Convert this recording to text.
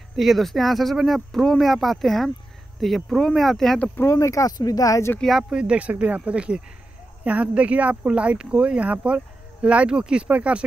देखिए दोस्तों, यहाँ सबसे पहले आप प्रो में आप आते हैं। देखिए प्रो में आते हैं तो प्रो में क्या सुविधा है जो कि आप देख सकते हैं। यहाँ पर देखिए, यहाँ देखिए आपको लाइट को, यहाँ पर लाइट को किस प्रकार से।